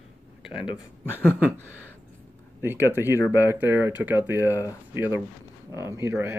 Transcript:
Kind of. You got the heater back there. I took out the other heater I